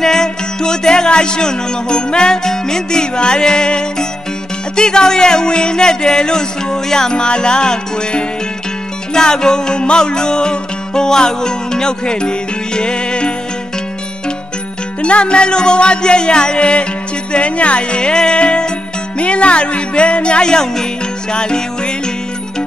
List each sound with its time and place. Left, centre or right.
0.0 s music: left
4.7 s speech: left
9.1 s music: left
15.0 s music: left